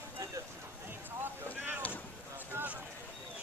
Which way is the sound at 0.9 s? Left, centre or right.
Right.